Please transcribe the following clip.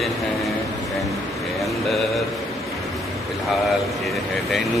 हैं टेंट के अंदर, फिलहाल ये है डेनू।